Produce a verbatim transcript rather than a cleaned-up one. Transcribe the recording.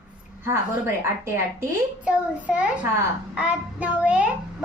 हा, बरोबर आहे. आठे आठी चौसष्ट. हा. आठ नव्वे.